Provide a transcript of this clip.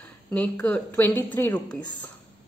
ನೇಕ್ 23 rupees.